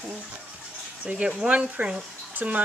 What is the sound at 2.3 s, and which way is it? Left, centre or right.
Speech, right.